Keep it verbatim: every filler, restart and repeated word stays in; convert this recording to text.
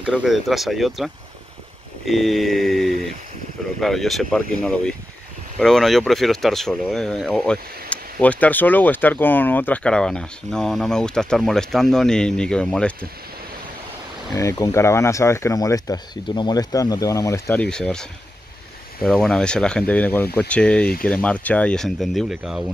Creo que detrás hay otra. Y... Pero claro, yo ese parking no lo vi. Pero bueno, yo prefiero estar solo, ¿eh? O, o, o estar solo o estar con otras caravanas. No, no me gusta estar molestando ni, ni que me molesten. Eh, con caravanas sabes que no molestas. Si tú no molestas, no te van a molestar y viceversa. Pero bueno, a veces la gente viene con el coche y quiere marcha y es entendible, cada uno.